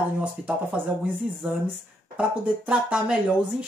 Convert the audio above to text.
Em um hospital para fazer alguns exames para poder tratar melhor os